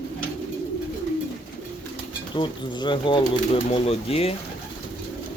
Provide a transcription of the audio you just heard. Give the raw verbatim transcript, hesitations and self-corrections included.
Тут вже голуби молоді.